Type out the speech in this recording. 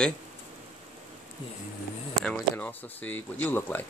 See? And we can also see what you look like.